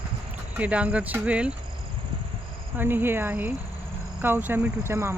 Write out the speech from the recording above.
हे डांगरची वेल आणि हे आहे कावच्या मिठूच्या मामा.